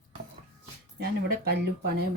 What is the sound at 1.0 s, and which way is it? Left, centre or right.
Speech, right.